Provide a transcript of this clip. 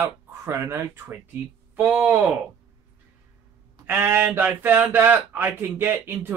Chrono 24. And I found out I can get into